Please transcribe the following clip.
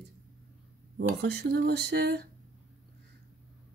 واقع شده باشه.